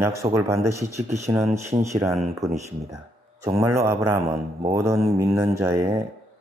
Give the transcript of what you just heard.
약속을 반드시 지키시는 신실한 분이십니다. 정말로 아브라함은 모든 믿는 자의